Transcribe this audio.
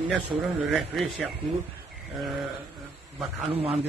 Soron repressiyəku bə kəno mande.